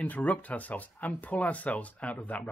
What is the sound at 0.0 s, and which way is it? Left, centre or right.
Speech, left.